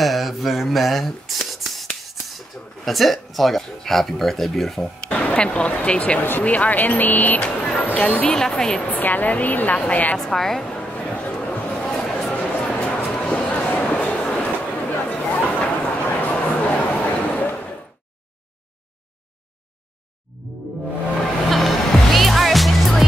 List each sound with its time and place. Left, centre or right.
0.0 s a sound: centre
2.2 s speech: centre
5.0 s speech: centre
7.3 s speech: centre
8.4 s a woman's voice: centre
8.9 s speech: left
10.1 s a sound: centre; by 11.9 s left
11.9 s a sound: centre; by 17.6 s left
21.5 s music: centre